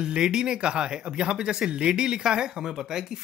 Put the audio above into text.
lady ने कहा है, अब यहां पे जैसे लेडी लिखा है हमें पता है कि